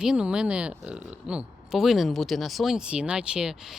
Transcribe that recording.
Він у мене ну, повинен бути на сонці, іначе.